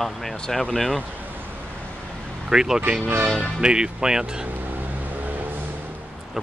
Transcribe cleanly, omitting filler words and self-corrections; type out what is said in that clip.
On Mass Avenue. Great looking native plant. The